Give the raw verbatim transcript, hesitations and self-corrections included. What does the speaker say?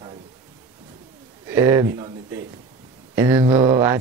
Um, Being on the date. In the middle.